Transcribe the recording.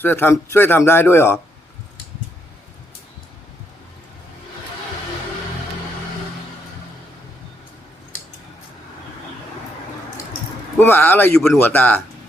ช่วยทำได้ด้วยเหรอ ผู้หมาอะไรอยู่บนหัวตา?